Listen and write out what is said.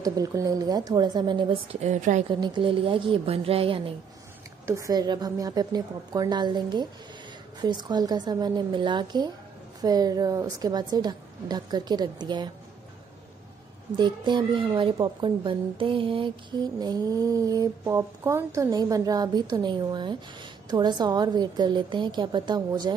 तो बिल्कुल नहीं लिया है, थोड़ा सा मैंने बस ट्राई करने के लिए लिया है कि ये बन रहा है या नहीं। तो फिर अब हम यहाँ पे अपने पॉपकॉर्न डाल देंगे। फिर इसको हल्का सा मैंने मिला के फिर उसके बाद से ढक ढक करके रख दिया है। देखते हैं अभी हमारे पॉपकॉर्न बनते हैं कि नहीं। ये पॉपकॉर्न तो नहीं बन रहा, अभी तो नहीं हुआ है, थोड़ा सा और वेट कर लेते हैं, क्या पता हो जाए।